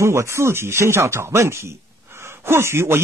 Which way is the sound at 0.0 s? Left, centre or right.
Right.